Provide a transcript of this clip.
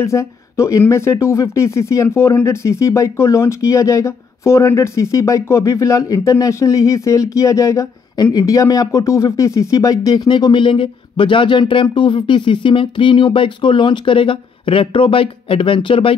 है। तो इनमें से 250 cc and 400 cc bike को लॉन्च किया जाएगा। 400 सीसी बाइक को अभी फिलहाल इंटरनेशनली ही सेल किया जाएगा एंड इंडिया में आपको 250 सीसी बाइक देखने को मिलेंगे। बजाज एंड ट्रैम्प 250 सीसी में 3 न्यू बाइक्स को लॉन्च करेगा, retro bike, adventure bike.